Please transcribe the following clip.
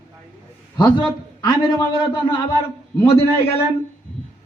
হযরত আমির মুয়াবিয়া আবার মদিনায় গেলেন।